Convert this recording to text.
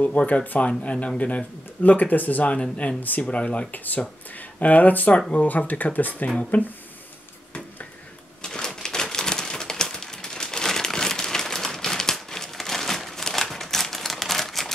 Work out fine, and I'm gonna look at this design and see what I like. So let's start. We'll have to cut this thing open.